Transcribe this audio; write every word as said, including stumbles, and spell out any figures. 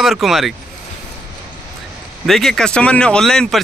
कुमारी। देखिए कस्टमर ने ऑनलाइन।